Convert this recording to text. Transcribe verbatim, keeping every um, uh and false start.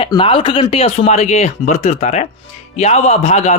ನಾಲ್ಕು ಗಂಟೆಯ ಸುಮಾರಿಗೆ ಬರ್ತಿರ್ತಾರೆ. ಯಾವ ಭಾಗ?